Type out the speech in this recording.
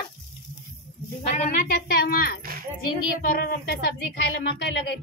ना देखते हैं वहाँ झिंगी परोर रोपते, सब्जी खाए ला मकई लगे।